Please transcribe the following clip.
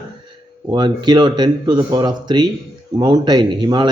1 kilo 10 to the power of 3. Mountain Himalaya.